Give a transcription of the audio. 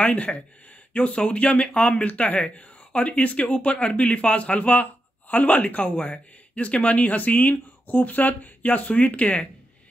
है जो सऊदीया में आम मिलता है और इसके ऊपर अरबी लिफाज हलवा हलवा लिखा हुआ है, जिसके मानी हसीन, खूबसूरत या स्वीट के हैं।